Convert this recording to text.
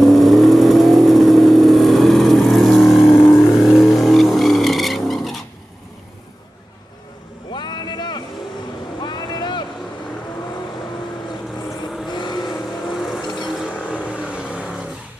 Wind it up. Wind it up.